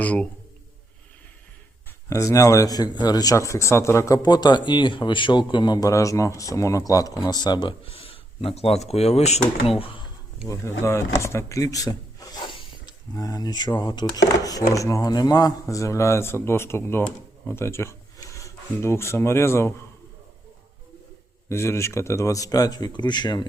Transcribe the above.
Зняли рычаг фіксатора капота і вищолкуємо обережно саму накладку на себе. Накладку я вищелкнув. Виглядають ось так кліпси. Нічого тут сложного нема. З'являється доступ до вот этих двох саморезів. Зірочка Т25, викручуємо.